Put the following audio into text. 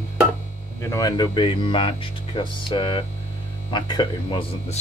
I'm going to end up being matched because my cutting wasn't the